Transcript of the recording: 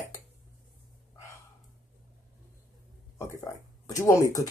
Okay, fine. But you want me to cook.